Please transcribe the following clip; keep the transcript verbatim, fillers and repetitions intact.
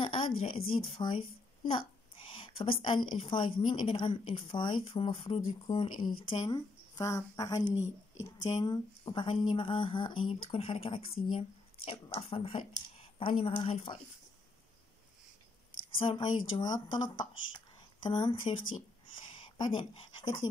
قادرة أزيد five؟ لا. فبسأل ال five مين ابن عم ال five؟ هو مفروض يكون ال ten، فبعلي ال ten وبعلي معاها، هي بتكون حركة عكسية، عفوا، بعلي معاها ال five، صار معي الجواب تلتاشر، تمام، thirteen. بعدين حكت لي.